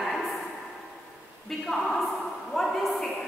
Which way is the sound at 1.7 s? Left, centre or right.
Centre.